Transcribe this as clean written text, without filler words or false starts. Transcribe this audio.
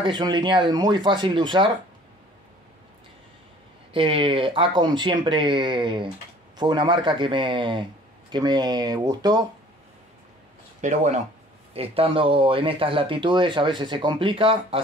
Que es un lineal muy fácil de usar. Acom siempre fue una marca que me gustó. Pero bueno, estando en estas latitudes a veces se complica.